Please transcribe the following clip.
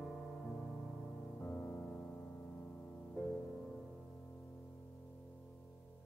(no speech)